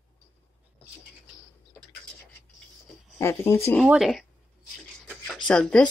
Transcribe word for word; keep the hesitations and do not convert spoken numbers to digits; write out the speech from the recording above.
Everything's in order. So this